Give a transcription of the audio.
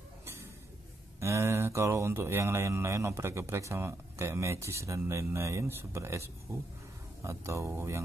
Kalau untuk yang lain-lain oprek-oprek sama kayak Magis dan lain-lain, Super SU atau yang